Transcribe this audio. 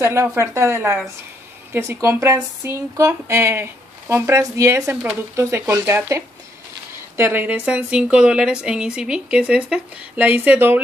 Hacer la oferta de las que si compras 5, compras 10 en productos de Colgate, te regresan $5 en ECB, que es este. La hice doble.